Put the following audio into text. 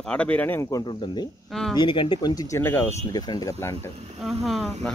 ఆడబీరని ఇంకోటి ఉంటుంది, దీనికంటే కొంచెం చిన్నగా వస్తుంది, డిఫరెంట్ గా ప్లాంట్.